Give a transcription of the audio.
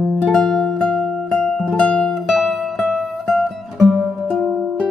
(no speech)